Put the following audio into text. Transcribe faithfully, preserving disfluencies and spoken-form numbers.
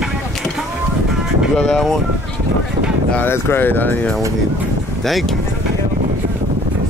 You ever had one? Nah, that's crazy. I ain't had one either. Thank you.